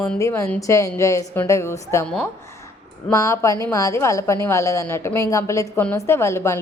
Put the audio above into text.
మంచిగా ఎంజాయ్ చేసుకుంటూ చూస్తాము. మా పని మాది, వాళ్ళ పని వాళ్ళది అన్నట్టు. మేము గంపలు ఎత్తుకొని వస్తే వాళ్ళు బండ్లు.